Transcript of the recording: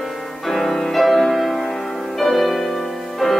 (no speech)